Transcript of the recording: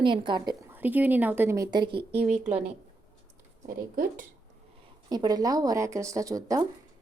Union card, reunion అవుతుంది మీ ఇద్దరికి ఈ వీక్లోనే. Very good. ఇప్పుడు లవ్ ఒరాకిల్స్లో చూద్దాం.